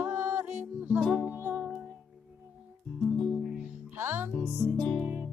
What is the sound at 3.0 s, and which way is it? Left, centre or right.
Music, centre.